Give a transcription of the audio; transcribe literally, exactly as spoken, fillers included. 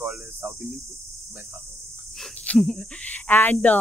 Called as South Indian food, मैं खाता हूँ। And.